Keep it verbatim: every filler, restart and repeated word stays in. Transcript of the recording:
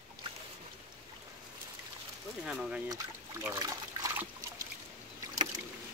Tosi hän on kanssa.